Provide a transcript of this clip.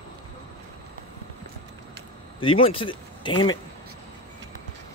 Did he went to the... Damn it.